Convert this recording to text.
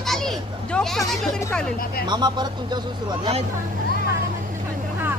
Joke सांगितलं तरी चालेल. मामा, परत तुमच्यापासून सुरुवात.